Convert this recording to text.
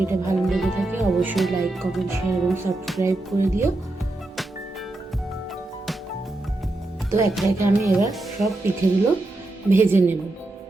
এটা ভালো লেগে থাকে অবশ্যই like, comment, share এবং সাবস্ক্রাইব করে দিও। তো একে একে আমি এবার সব পিঠেগুলো ভেজে নেব।